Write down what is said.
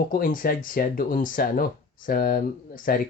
Coincide siya doon sa ano, sa.